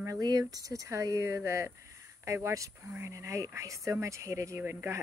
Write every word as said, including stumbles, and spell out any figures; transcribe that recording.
I'm relieved to tell you that I watched porn and I, I so much hated you and God.